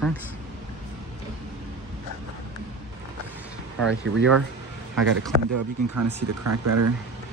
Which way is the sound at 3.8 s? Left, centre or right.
Right.